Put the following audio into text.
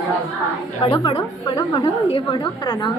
पढ़ो पढ़ो पढ़ो पढ़ो, ये पढ़ो, प्रोनाउंस।